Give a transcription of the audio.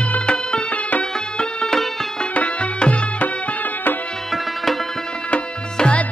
(no speech)